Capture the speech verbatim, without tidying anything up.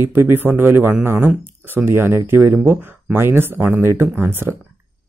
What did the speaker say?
Three pi by ഫോറിന്റെ value one ആണ്. So എന്ത് ചെയ്യുക? നെഗറ്റീവ് വരുമ്പോൾ മൈനസ് വൺ എന്ന് കിട്ടും ആൻസർ.